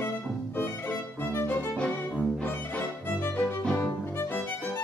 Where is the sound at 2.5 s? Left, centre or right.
Left.